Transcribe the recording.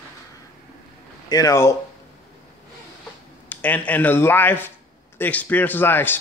You know, and the life experiences I